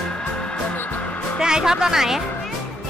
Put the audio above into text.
เซฮายชอบตัวไหน